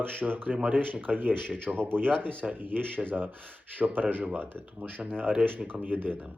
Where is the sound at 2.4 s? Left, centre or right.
Right.